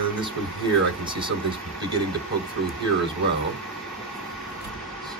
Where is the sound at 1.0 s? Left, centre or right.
Centre.